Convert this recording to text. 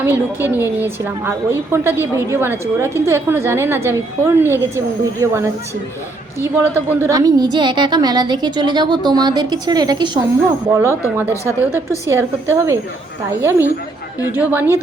আমি লুকিয়ে নিয়ে নিয়েছিলাম, আর ওই ফোনটা দিয়ে ভিডিও বানাচ্ছি। ওরা কিন্তু এখনও জানে না যে আমি ফোন নিয়ে গেছি এবং ভিডিও বানাচ্ছি। কি বলো তো বন্ধুরা, আমি নিজে একা একা মেলা দেখে চলে যাব তোমাদেরকে ছেড়ে, এটা কি সম্ভব বলো? তোমাদের সাথেও তো একটু শেয়ার করতে হবে, তাই আমি ভিডিও বানিয়ে।